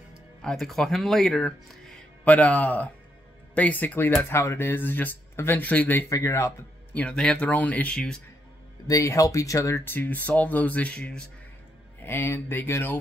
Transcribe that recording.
I have to call him later. But basically that's how it is. It's just eventually they figure out that, you know, they have their own issues. They help each other to solve those issues, and they get over.